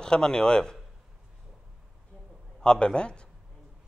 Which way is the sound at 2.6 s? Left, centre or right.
Centre.